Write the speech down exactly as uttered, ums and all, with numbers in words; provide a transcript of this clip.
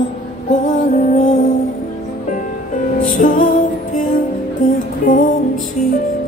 温热，桥边的空气。